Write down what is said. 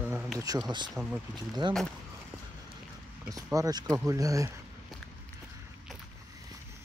До чогось там ми підійдемо. Якась парочка гуляє.